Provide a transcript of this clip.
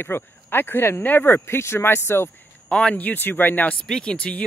Pro. I could have never pictured myself on YouTube right now speaking to you,